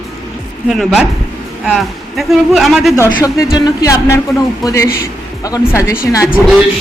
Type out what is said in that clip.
ধন্যবাদ। ডাক্তারবাবু, আমাদের দর্শকদের জন্য কি আপনার কোনো উপদেশ বা কোনো সাজেশন আছে? উপদেশ।